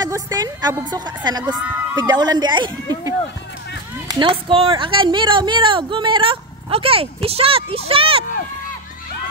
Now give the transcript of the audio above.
Agustin, Bugso ka San Agustin. Pigdaulan di ay. No score. Again, Miro, Miro, go Miro. Okay, he shot, he shot.